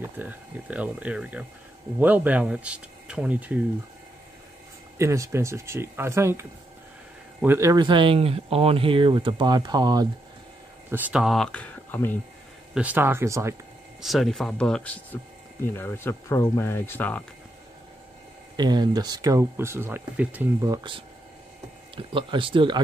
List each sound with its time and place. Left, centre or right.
0.0 s speech: centre
4.9 s speech: centre
7.4 s speech: centre
12.7 s speech: centre
14.0 s speech: centre
18.6 s speech: centre